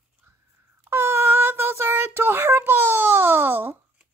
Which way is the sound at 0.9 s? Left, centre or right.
Right.